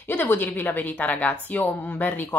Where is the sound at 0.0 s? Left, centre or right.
Left.